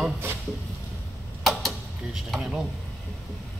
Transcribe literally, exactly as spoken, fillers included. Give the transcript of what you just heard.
Gauge the handle.